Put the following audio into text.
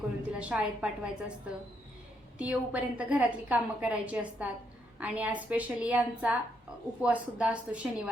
करून तिला शाळेत पाठवायचं असतं. ती येऊपर्यंत घरातली कामं करायची असतात आणि आज स्पेशली यांचा उपवाससुद्धा असतो शनिवार.